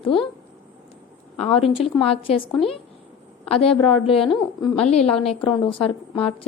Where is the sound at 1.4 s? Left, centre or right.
Left.